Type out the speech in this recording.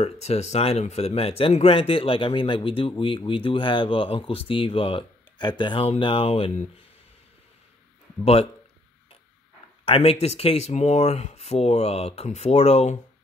To sign him for the Mets. And granted, like, I mean, like we do have Uncle Steve at the helm now, but I make this case more for Conforto.